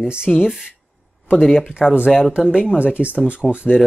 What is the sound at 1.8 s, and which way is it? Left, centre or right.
Speech, centre.